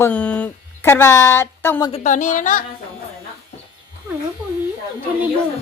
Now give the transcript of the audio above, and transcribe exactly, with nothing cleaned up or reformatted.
บิ่งคันว่าต้องเบิ่งกันตอนนี้แล้วเนาะ ข่อยว่าบ่นี้ฉันเลยเบิ่ง.